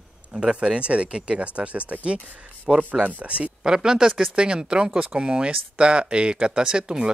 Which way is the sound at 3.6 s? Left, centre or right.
Centre.